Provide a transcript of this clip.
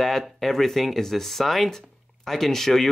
That everything is assigned, I can show you.